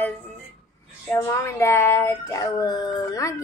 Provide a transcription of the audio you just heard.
Your mom and dad, I will not.